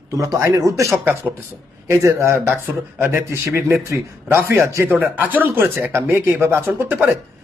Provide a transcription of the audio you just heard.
তোমরা তো আইনের ঊর্ধ্বে সব কাজ করতেছো। এই যে ডাকসুর নেত্রী, শিবির নেত্রী রাফিয়া যে ধরনের আচরণ করেছে, একটা মেয়েকে এইভাবে আচরণ করতে পারে?